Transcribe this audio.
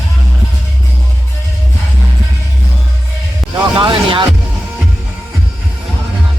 ચોક આવે ને યાર.